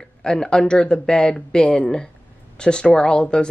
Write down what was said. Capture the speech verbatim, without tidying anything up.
An under the bed bin to store all of those.